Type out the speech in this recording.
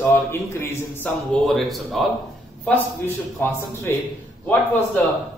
Or increase in some overheads and all. First, we should concentrate what was the